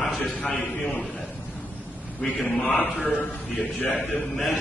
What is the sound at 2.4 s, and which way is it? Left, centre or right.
Speech, centre.